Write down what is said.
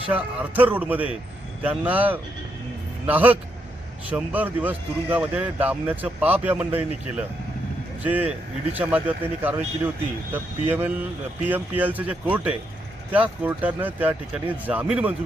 Arthur रोडमध्ये त्यांना नाहक 100 दिवस तुरुंगामध्ये डांबण्याचं पाप या मंडळींनी केलं. जे ईडीच्या माध्यमातून त्यांनी कारवाई केली होती, तर PMPLचं जे कोर्ट आहे, त्या कोर्टानं त्या ठिकाणी जामीन मंजूर.